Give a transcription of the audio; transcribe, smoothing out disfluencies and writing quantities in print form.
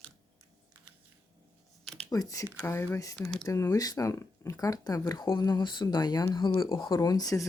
Ой, цікавість негативно. Вийшла карта Верховного суда. Янголи-охоронці.